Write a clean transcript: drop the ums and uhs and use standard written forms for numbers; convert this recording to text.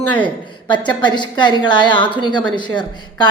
പച്ചപ്പരിഷ്കാരികളായ ആധുനിക മനുഷ്യർ.